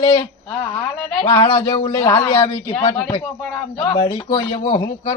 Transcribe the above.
લે. હા, હાલે નહીં. પહાડા જેવું લઈ હાલી આવી હતી પાછું. ત્યાં બળીકો પણ આમ જો. બળીકો એવો હું કરું.